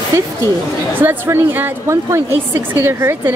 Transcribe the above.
50. So that's running at 1.86 gigahertz, and